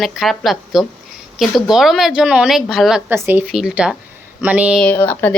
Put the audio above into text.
অনেক খারাপ লাগতো, কিন্তু গরমের জন্য অনেক ভালো লাগতাছে এই ফিলটা। মানে আপনাদের।